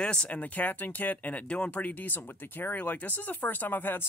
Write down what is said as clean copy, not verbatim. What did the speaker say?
This and the Kaptain kit, and it doing pretty decent with the carry. Like, this is the first time I've had